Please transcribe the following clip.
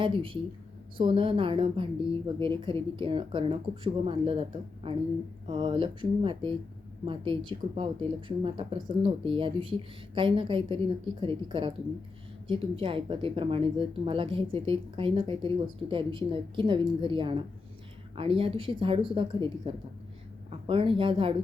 या दिवशी सोनं, नाणं, भांडी वगैरे खरेदी करणं खूप शुभ मानलं जातं आणि लक्ष्मी मातेची कृपा होते, लक्ष्मी माता प्रसन्न होते. या दिवशी काही ना काहीतरी नक्की खरेदी करा तुम्ही. जे तुमच्या ऐपतीप्रमाणे जर तुम्हाला घ्यायचे ते काही ना काहीतरी वस्तू त्या दिवशी नक्की नवीन घरी आणा. आणि या दिवशी झाडूसुद्धा खरेदी करतात. आपण ह्या झाडू.